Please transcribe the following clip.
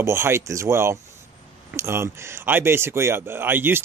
Height as well. I used